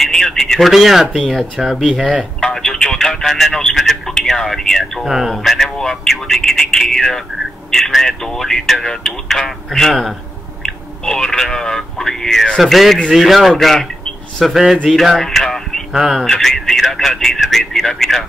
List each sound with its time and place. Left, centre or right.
0.0 s speech: centre
0.7 s a man's voice: centre
5.0 s a man's voice: centre
14.4 s a man's voice: centre
15.9 s speech: centre
16.3 s a man's voice: centre